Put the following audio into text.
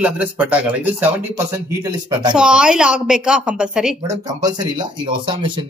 ಅಂದ್ರೆ ಸ್ಪ್ರೆಡ್ ಆಗಲ್ಲ. ಇದು 70% ಹೀಟ್ ಅಲ್ಲಿ ಸ್ಪ್ರೆಡ್ ಆಗುತ್ತೆ. So oil ಆಗ್ಬೇಕಾ compulsory? Madam, compulsory ಇಲ್ಲ. ಈಗ ಹೊಸ ಮೆಷಿನ್.